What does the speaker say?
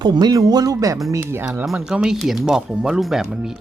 ผมไม่รู้ว่ารูปแบบมันมีกี่อัน แล้วมันก็ไม่เขียนบอกผมว่ารูปแบบมันมี